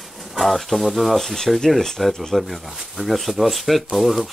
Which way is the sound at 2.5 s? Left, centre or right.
Centre.